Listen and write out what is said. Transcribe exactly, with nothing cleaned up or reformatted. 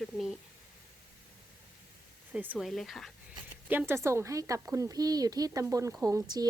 ชุดนี้ สวยๆเลยค่ะ เตรียมจะส่งให้กับคุณพี่อยู่ที่ตำบลโขงเจียม